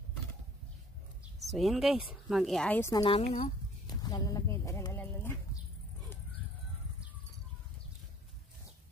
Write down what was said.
So yan guys, mag-iayos na namin, oh. Lalalagay, lalalala.